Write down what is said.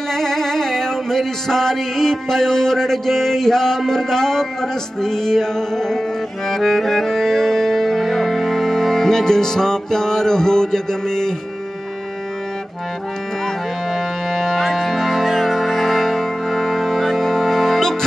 मेरी सारी पयो रड़जे या मुर्दा परस्ती आ। न जंहिंसां प्यार हो जग में।